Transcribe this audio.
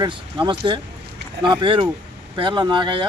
Friends నమస్తే, నా పేరు పేర్ల నాగయ్య.